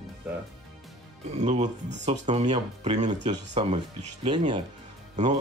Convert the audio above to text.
Да. Ну вот, собственно, у меня примерно те же самые впечатления. Но